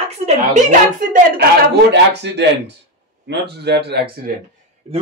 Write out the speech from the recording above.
Accident, big accident that A good accident, not that accident.